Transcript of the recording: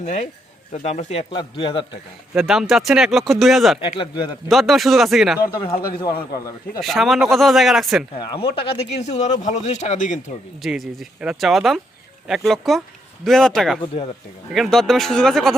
নেয় তো দাম হচ্ছে 1,02,000 টাকা। এটার দাম চাচ্ছেন 1,02,000। 1,02,000 টাকা। দরদামের সুযোগ আছে কিনা? দরদামে হালকা কিছু বানানো করা যাবে, ঠিক আছে। সামান্য কথা জায়গা রাখছেন। হ্যাঁ, আমিও টাকা দিয়ে কিনছি, ওনারও ভালো জিনিস টাকা দিয়ে কিনতে হবে। জি জি জি, এটা চাওয়া দাম 1,02,000 টাকা। 1,02,000 টাকা। এখানে দরদামের সুযোগ আছে, কথা।